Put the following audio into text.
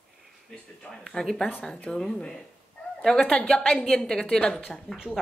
Aquí pasa todo el mundo. Tengo que estar yo pendiente que estoy en la ducha. Lechuga.